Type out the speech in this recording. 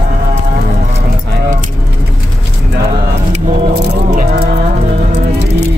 Không thái ớt. Đây là đậu hũ đây.